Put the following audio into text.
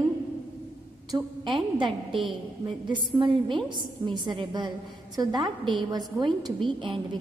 To end that day. Dismal means miserable. So that day was going to be end.